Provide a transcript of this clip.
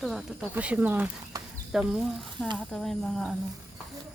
Ito, tapos yung mga damo. Nakakatawa yung mga ano.